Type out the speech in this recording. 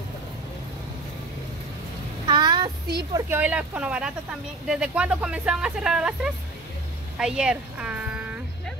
Ah, sí, porque hoy la Econobarata también. ¿Desde cuándo comenzaron a cerrar a las 3? Ayer. Ah.